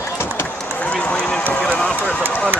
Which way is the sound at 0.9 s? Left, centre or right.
Centre.